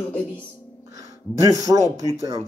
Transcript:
Denis. Bufflon, putain.